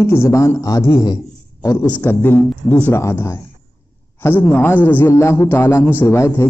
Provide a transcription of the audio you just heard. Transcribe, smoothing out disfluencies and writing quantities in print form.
की ज़बान आधी है और उसका दिल दूसरा आधा है। हज़रत मुआज़ रज़ी अल्लाह तआला अन्हु से रिवायत है।